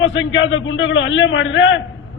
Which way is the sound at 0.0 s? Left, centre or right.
Left.